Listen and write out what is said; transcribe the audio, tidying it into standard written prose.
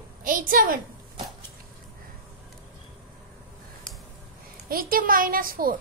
8 7. 80 minus 4.